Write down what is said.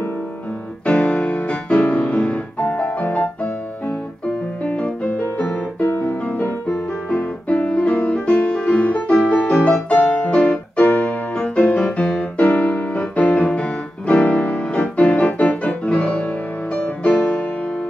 (no speech)